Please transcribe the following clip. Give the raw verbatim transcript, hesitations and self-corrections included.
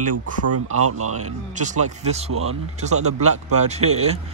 Little chrome outline, mm. just like this one, just like the black badge here.